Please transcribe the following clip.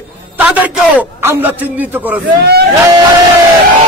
তাদেরকেও আমরা চিহ্নিত করেছি।